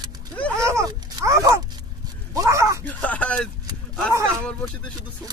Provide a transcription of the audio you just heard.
আজকে আমার বড়শিতে শুধু ছোট।